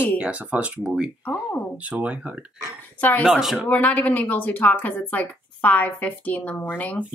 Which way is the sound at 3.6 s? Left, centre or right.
Left.